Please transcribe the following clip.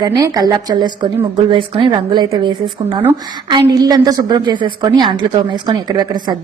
కల్లాపు చల్లేసుకొని ముగ్గులు వేసుకొని రంగులు అయితే వేసేసుకున్నాను. అండ్ ఇల్లంతా శుభ్రం చేసేసుకొని అంట్లు తోమేసుకొని ఎక్కడెక్కడ.